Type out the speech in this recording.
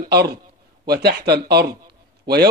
الأرض وتحت الأرض.